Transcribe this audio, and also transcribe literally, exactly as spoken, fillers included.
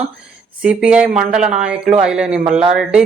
CPI మండల నాయకులు ఐలేని మల్లారెడ్డి.